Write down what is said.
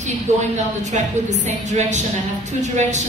Keep going down the track with the same direction. I have two directions.